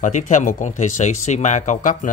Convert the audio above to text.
Và tiếp theo một con Thụy Sĩ Sima cao cấp nữa.